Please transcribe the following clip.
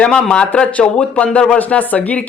જેમાં માત્ર 14-15 વર્ષના સગીર.